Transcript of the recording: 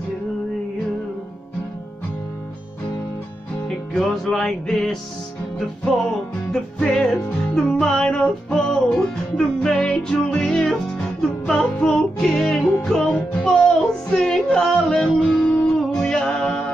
To you. It goes like this: the fourth, the fifth, the minor fall, the major lift, the baffled king composing hallelujah.